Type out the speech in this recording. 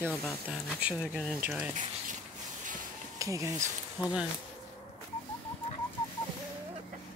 Feel about that. I'm sure they're going to enjoy it. Okay, guys, hold on.